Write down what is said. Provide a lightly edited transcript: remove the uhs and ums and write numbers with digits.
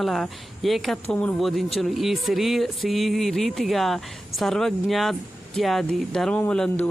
ఏకత్వమును బోధించును. ఈ రీతిగా సర్వజ్ఞాత్యాది ధర్మములందు.